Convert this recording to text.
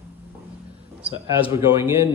So as we're going in,